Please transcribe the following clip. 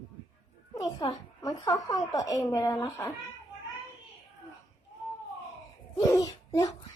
นี่ค่ะ มันเข้าห้องตัวเองไปแล้วนะคะ นี่เร็ว